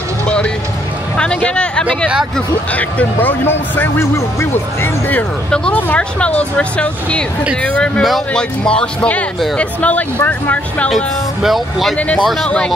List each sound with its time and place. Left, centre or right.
1.1 s a sound: centre
2.7 s speech: centre
11.4 s speech: centre
12.4 s speech: centre